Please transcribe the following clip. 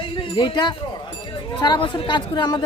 যেটা সারা বছর কাজ করে আমাদের।